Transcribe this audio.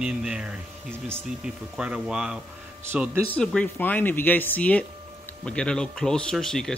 In there. He's been sleeping for quite a while. So this is a great find. If you guys see it, we'll get a little closer so you guys